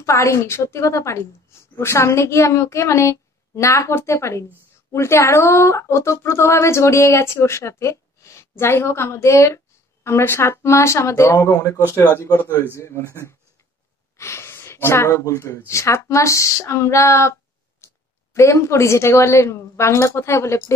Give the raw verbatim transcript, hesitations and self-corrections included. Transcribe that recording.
পারিনি, সত্যি কথা পারিনি। ওর সামনে গিয়ে আমি ওকে মানে না করতে পারিনি, উল্টে আরো ওতপ্রোতভাবে জড়িয়ে গেছি ওর সাথে। যাই হোক, আমাদের আমরা সাত মাস আমাদের আমাকে অনেক কষ্টে রাজি করাতে হয়েছে, মানে অনেকভাবে বলতে হয়েছে। সাত মাস আমরা প্রেম করি, যেটাকে বলে বাংলা কথায় বলে।